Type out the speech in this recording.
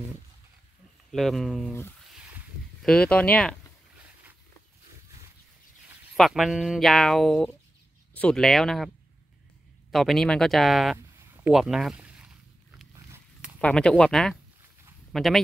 เริ่ม คือตอนเนี้ย ฝักมันยาวสุดแล้วนะครับ ต่อไปนี้มันก็จะอวบนะครับ ฝักมันจะอวบนะ มันจะไม่